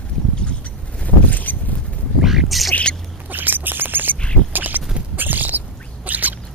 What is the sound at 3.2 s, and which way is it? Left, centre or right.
Bird, right.